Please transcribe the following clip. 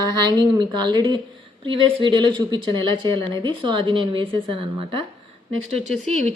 Hanging మీకు already previous వీడియోలో చూపించాను ఎలా చేయాలనేది. సో అది నేను వేసేసాను అనమాట. నెక్స్ట్ వచ్చేసి ఇవి.